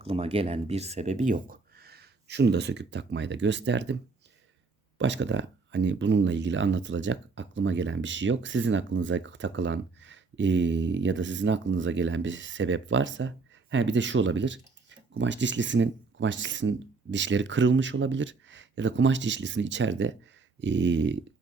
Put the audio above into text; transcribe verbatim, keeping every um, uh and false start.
Aklıma gelen bir sebebi yok. Şunu da söküp takmayı da gösterdim. Başka da hani bununla ilgili anlatılacak aklıma gelen bir şey yok. Sizin aklınıza takılan e, ya da sizin aklınıza gelen bir sebep varsa, he bir de şu olabilir. Kumaş dişlisinin kumaş dişlisinin dişleri kırılmış olabilir. Ya da kumaş dişlisini içeride e,